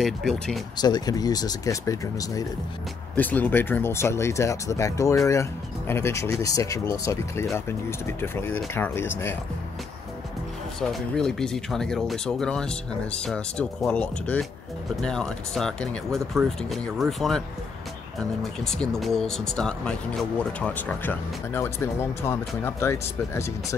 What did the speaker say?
Bed built in so that it can be used as a guest bedroom as needed. This little bedroom also leads out to the back door area, and eventually this section will also be cleared up and used a bit differently than it currently is now. So I've been really busy trying to get all this organised, and there's still quite a lot to do, but now I can start getting it weatherproofed and getting a roof on it, and then we can skin the walls and start making it a watertight structure. I know it's been a long time between updates, but as you can see,